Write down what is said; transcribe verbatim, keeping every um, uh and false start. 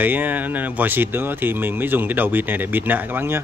Cái vòi xịt nữa thì mình mới dùng cái đầu bịt này để bịt lại các bác nhé.